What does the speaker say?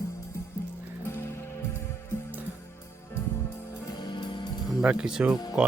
আমরা কিছু।